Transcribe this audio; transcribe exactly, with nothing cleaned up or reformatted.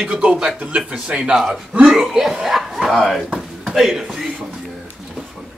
You could go back to lifting Saint Odd. All right. Later, G. Funny ass motherfucker.